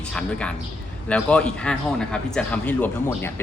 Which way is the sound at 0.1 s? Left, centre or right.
Centre.